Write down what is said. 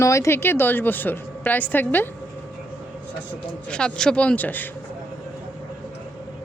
9 থেকে 10 বছর। প্রাইস থাকবে 750। 750।